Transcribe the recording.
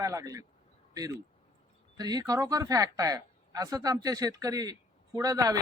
लागले पेरू. तर ही खरोखर फॅक्ट आहे. असंच आमचे शेतकरी पुढे जावे.